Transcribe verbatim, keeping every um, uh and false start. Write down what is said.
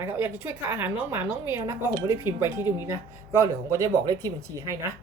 นะครับอยากจะช่วยค่าอาหารน้องหมาน้องแมวนะก็ผมไม่ได้พิมพ์ไปที่ตรงนี้นะก็เดี๋ยวผมก็จะบอกเลขที่บัญชีให้นะ